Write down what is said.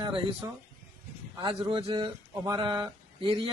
રહીશો, આજ રોજ અમારા એરિયા.